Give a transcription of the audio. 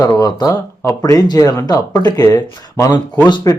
తర్వాత అప్పుడు ఏం చేయాలంటే అప్పటికే మనం కోసి.